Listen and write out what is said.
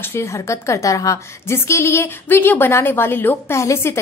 अश्लील हरकत करता रहा, जिसके लिए वीडियो बनाने वाले लोग पहले से।